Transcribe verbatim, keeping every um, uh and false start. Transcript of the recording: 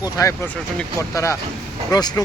কোথায় প্রশাসনিক কর্তারা? প্রশ্ন।